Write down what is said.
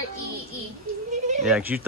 E E. Yeah, 'cause you